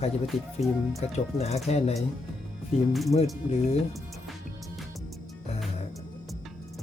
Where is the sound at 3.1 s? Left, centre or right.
Left.